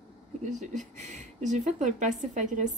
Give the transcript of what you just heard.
J'ai fait un passif-agressif.